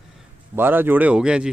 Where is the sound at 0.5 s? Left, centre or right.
Centre.